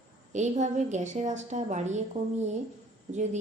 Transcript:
এইভাবে গ্যাসের আঁচটা বাড়িয়ে কমিয়ে যদি